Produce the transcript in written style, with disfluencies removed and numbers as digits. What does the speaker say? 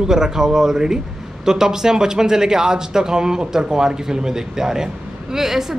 कर रखा होगा ऑलरेडी। तो तब से हम बचपन से लेके आज तक हम उत्तर कुमार की फिल्में देखते आ रहे हैं। ऐसे।